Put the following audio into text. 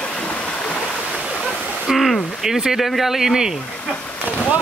Insiden kali ini.